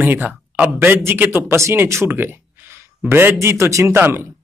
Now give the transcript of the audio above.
नहीं था। अब वैद्य जी के तो पसीने छूट गए। वैद्य जी तो चिंता में।